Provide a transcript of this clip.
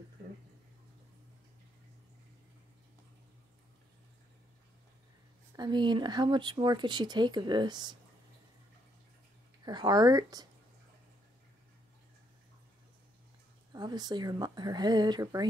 I mean, how much more could she take of this? Her heart? Obviously her head, her brain.